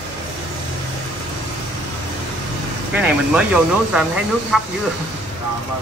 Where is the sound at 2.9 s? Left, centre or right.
Centre.